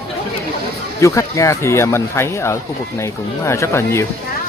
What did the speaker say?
Du khách Nga thì mình thấy ở khu vực này cũng rất là nhiều.